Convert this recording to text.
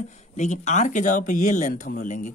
लेकिन आर के जगह पे ये लेंथ हम लोग लेंगे।